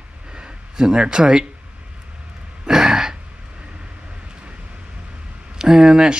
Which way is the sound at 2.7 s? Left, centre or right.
Centre.